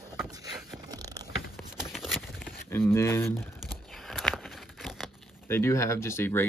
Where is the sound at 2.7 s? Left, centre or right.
Centre.